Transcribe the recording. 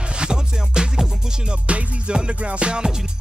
Some say I'm crazy 'cause I'm pushing up daisies, the underground sound that you.